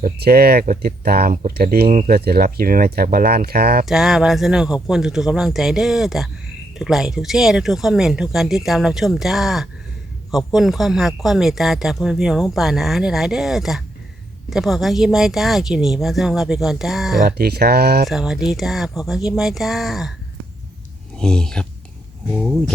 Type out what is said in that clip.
กดแชร์กดติดตามกดกระดิ่งเพื่อจะรับคลิปใหม่ๆจากบาลานครับ จ้าบางสนองขอบคุณทุกๆกำลังใจเด้อจ้ะทุกไลค์ทุกแชร์ทุกๆคอมเมนต์ทุกการติดตามรับชมจ้า ขอบคุณความฮักความเมตตาจากพ่อแม่พี่น้องลุงป้าน้าอาหลายๆเด้อจ้ะ จะพอกันคลิปใหม่จ้าคลิปนี้บางสนองลาไปก่อนจ้า สวัสดีครับ สวัสดีจ้าพอกันคลิปใหม่จ้า นี่ครับโอ้ย